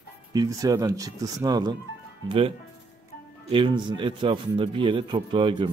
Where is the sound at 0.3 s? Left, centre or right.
Centre.